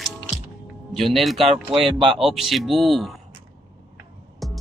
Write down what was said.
Jonel Carcueva of Cebu.